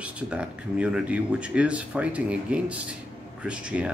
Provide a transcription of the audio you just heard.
To that community which is fighting against Christianity.